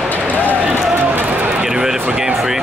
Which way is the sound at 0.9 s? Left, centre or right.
Right.